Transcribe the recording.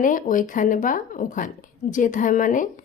ওইখানে বা ওখানে, যেথায় মানে।